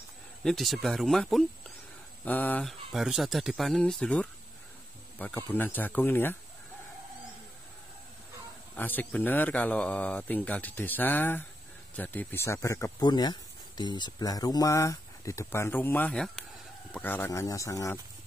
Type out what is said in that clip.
Ini di sebelah rumah pun baru saja dipanen nih, sedulur. Perkebunan jagung ini ya. Asik bener kalau tinggal di desa, jadi bisa berkebun ya di sebelah rumah, di depan rumah ya. Pekarangannya sangat.